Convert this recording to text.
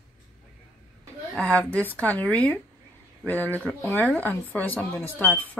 I have this Canary with a little oil, and first I'm going to start